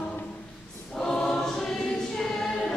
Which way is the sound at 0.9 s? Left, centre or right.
Centre.